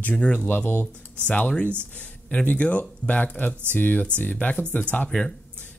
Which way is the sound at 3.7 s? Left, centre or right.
Left.